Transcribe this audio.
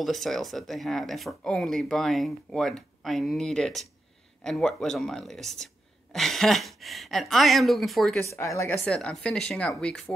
The sales that they had and for only buying what I needed and what was on my list. And I am looking forward because, like I said, I'm finishing up week 4.